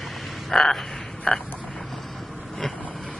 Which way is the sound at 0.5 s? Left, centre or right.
Centre.